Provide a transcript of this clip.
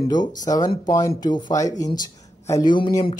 Into 7.25 inch aluminum.